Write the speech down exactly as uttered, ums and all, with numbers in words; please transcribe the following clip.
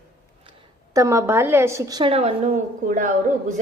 ತಮ್ಮ ಬಾಲ್ಯ ಶಿಕ್ಷಣವನ್ನು ಕೂಡ ಅವರು ಗುಜರಾತ್.